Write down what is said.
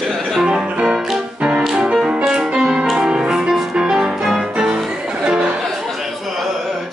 Never.